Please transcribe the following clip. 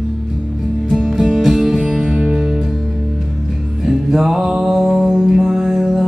And all my